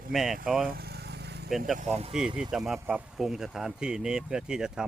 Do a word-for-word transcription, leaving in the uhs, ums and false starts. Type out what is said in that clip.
แม่เขา เป็นเจ้าของที่ที่จะมาปรับปรุงสถานที่นี้เพื่อที่จะทำ